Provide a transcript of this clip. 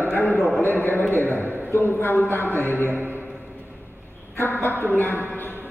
Đang rộ lên cái vấn đề là Trung Phong tam thể liệt khắp Bắc Trung Nam.